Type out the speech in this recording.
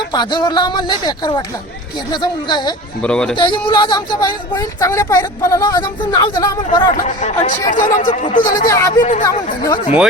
फादरवरला आम्हाला लय बेकार वाटला. केरल्याचा मुलगा आहे. बरोबर आहे. त्याची मुलं आज आमचा बैल चांगल्या पायऱ्यात पळाला, आज आमचं नाव झालं, आम्हाला बरं वाटलं. आणि शेठ जाऊन आमचं फोटो झाले, ते अभिनंदन, आम्हाला धन्यवाद. मोहित.